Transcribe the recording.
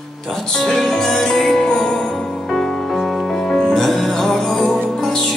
닻을 내리고 내 하루가.